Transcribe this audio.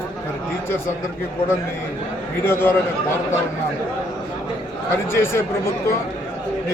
మరి టీచర్స్ అందరికీ కూడా మీ మీడియా ద్వారా నేను కోరుతా ఉన్నాను, పనిచేసే ప్రభుత్వం. మీ.